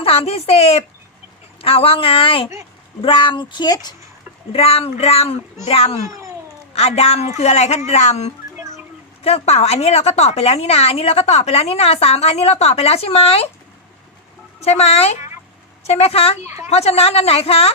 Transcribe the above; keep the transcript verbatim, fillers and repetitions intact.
ำถามที่สิบอ่าว่าไง drum kit drum drum drum อ่ะ drum คืออะไรคะ drum เครื่องเป่า อันนี้เราก็ตอบไปแล้วนี่นา อันนี้เราก็ตอบไปแล้วนี่นาสามอันนี้เราตอบไปแล้วใช่ไหม ใช่ไหม ใช่ไหมคะ เพราะฉะนั้นอันไหนคะ